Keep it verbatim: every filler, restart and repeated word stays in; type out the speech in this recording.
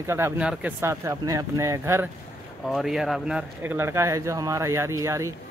निकल रहा है अभिनार के साथ अपने अपने घर। और ये अभिनार एक लड़का है जो हमारा यारी यारी।